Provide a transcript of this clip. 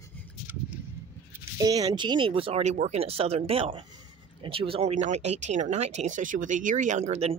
And Jeannie was already working at Southern Belle, and she was only 18 or 19, so she was a year younger than